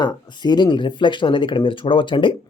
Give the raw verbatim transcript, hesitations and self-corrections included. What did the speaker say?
Ceiling reflection అనేది ఇక్కడ మీరు చూడవచ్చండి.